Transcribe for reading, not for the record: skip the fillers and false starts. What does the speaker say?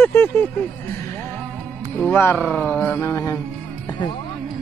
War anai.